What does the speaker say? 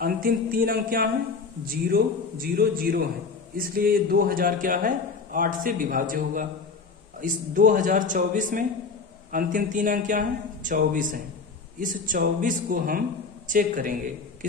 अंतिम 3 अंक क्या है? 0 0 0 है, इसलिए ये 2000 क्या है? 8 से विभाज्य होगा। इस 2024 में अंतिम 3 अंक क्या है? 24 है। इस 24 को हम चेक करेंगे।